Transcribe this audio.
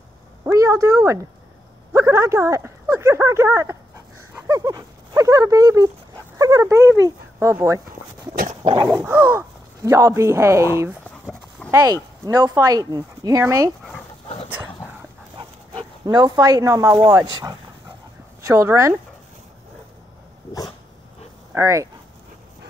What are y'all doing? Look what I got. Look what I got. I got a baby. I got a baby. Oh boy. Y'all behave. Hey, no fighting. You hear me? No fighting on my watch. Children. All right.